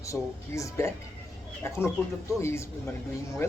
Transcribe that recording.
So he is back, এখনও পর্যন্ত he is মানে ডুইং ওয়েল।